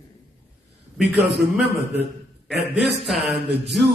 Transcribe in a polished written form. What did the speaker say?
Because remember that at this time, the Jews